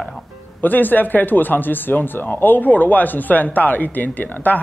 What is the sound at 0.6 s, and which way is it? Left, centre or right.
Speech, left.